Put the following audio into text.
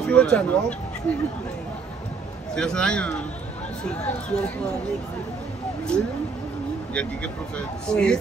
¿Sí hace daño? Sí, no le puedo dar medicamento. ¿Y aquí qué procede? Pues.